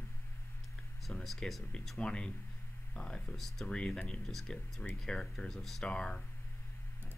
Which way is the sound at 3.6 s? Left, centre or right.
Centre.